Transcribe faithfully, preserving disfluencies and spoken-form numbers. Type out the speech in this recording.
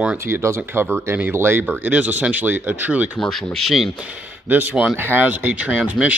Warranty. It doesn't cover any labor. It is essentially a truly commercial machine. This one has a transmission.